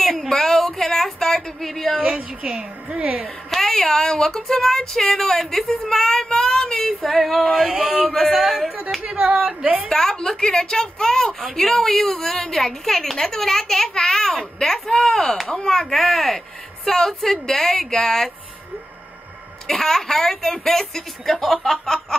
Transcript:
Bro, can I start the video? Yes, you can. Go ahead. Hey y'all, and welcome to my channel, and this is my mommy. Say hi, mommy. What's up to the people out there? Stop looking at your phone. Okay. You know when you was little and be like, you can't do nothing without that phone. That's her. Oh my God. So today, guys, I heard the message go off.